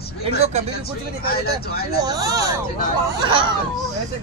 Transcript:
इनको कभी भी कुछ भी दिखाई देता है, वाह, ऐसे।